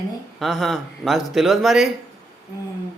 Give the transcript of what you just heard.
ఆహా, నాకు తెలియదు మరి.